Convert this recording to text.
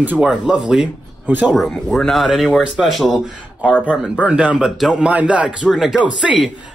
To our lovely hotel room. We're not anywhere special. Our apartment burned down, but don't mind that because we're gonna go see